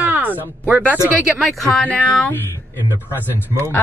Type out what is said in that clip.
We're about to go get my car now. In the present moment.